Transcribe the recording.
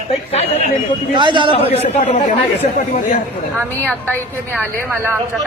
काय झालं नेमकं? काय झालं? आम्ही आता इथे मी आले, मला आमच्या.